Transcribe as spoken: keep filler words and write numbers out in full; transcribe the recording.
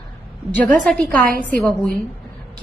जगासाठी काय सेवा होईल?